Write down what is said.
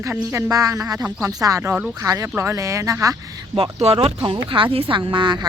คันนี้กันบ้างนะคะทำความสะอาดรอลูกค้าเรียบร้อยแล้วนะคะ เบาะตัวรถของลูกค้าที่สั่งมาค่ะ